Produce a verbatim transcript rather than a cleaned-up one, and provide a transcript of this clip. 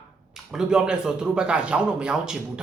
ဘယ်လိုပြောမလဲဆိုတော့သူတို့ဘက်ကရောင်းတော့မရောင်းချင်ဘူး။